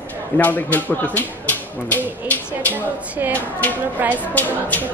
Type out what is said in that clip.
ইনি আমাদেরকে হেল্প করতেছেন। এই চেয়ারটা হচ্ছে, এগুলোর প্রাইস পড়বে হচ্ছে।